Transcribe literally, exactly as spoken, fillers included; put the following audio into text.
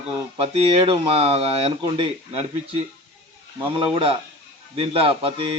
ప్రతి ఏడు మా వెనుకుండి నడిపించి మమ్మల్ని కూడా దీంట్లో ప్రతి.